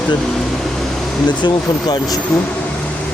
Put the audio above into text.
І на цьому фонтанчику.